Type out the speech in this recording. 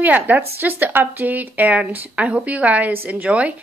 Yeah, that's just the update, and I hope you guys enjoy.